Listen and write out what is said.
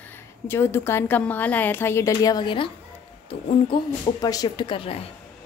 जो दुकान का माल आया था, ये डलिया वगैरह, तो उनको ऊपर शिफ्ट कर रहा है।